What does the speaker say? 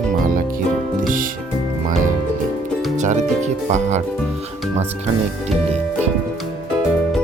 মালাকির উদ্দেশ্যে, মায়া লেক। চারিদিকে পাহাড়, মাঝখানে একটি লেক।